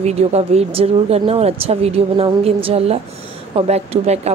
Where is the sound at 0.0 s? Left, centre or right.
Right.